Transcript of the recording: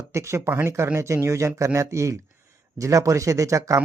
प्रत्यक्ष पाहणी करण्याचे नियोजन करण्यात येईल. जिल्हा परिषदेच्या काम.